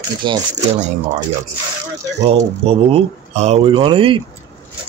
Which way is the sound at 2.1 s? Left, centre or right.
Right.